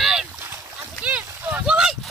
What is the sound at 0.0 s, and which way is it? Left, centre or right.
Boat, centre.